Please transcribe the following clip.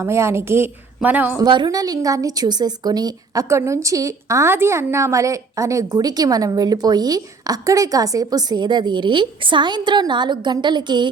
సమయానికి మనం వరుణలింగాన్ని చూసేసుకొని అక్కడి నుంచి ఆది అన్నామలై అనే గుడికి మనం వెళ్ళిపోయి అక్కడే కాసేపు సేద తీరి సాయంత్రం 4 గంటలకి.